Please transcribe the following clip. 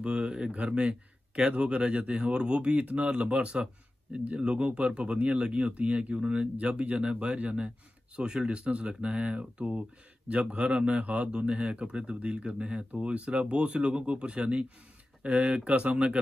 एक घर में कैद होकर रह जाते हैं और वो भी इतना लंबा अरसा। लोगों पर पाबंदियाँ लगी होती हैं कि उन्होंने जब भी जाना है, बाहर जाना है, सोशल डिस्टेंस रखना है, तो जब घर आना है हाथ धोने हैं, कपड़े तब्दील करने हैं। तो इस तरह बहुत से लोगों को परेशानी का सामना।